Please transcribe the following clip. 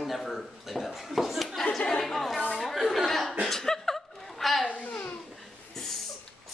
Never play Bell.